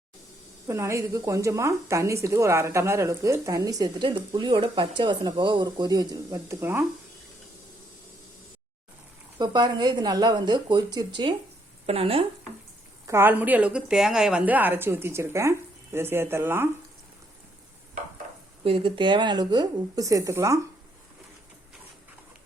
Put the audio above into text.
இப்போ நான் இதுக்கு கொஞ்சமாக தண்ணி சேர்த்து ஒரு அரை டம்ளர் அளவுக்கு தண்ணி சேர்த்துட்டு இந்த புளியோட பச்சை வாசனை போக ஒரு கொதி வச்சு வச்சுக்கலாம். இப்போ பாருங்கள், இது நல்லா வந்து கொதிச்சிருச்சு. இப்போ நான் கால் முடி அளவுக்கு தேங்காயை வந்து அரைச்சி ஊற்றி வச்சுருக்கேன். இதை சேர்த்துடலாம். இப்போ இதுக்கு தேவையான அளவுக்கு உப்பு சேர்த்துக்கலாம்.